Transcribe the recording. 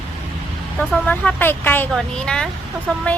น้องส้มว่าถ้าไปไกลกว่านี้นะน้องส้มไม่